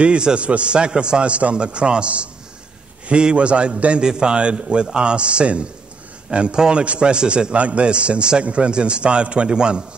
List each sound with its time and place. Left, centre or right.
0.0 s a man's voice: right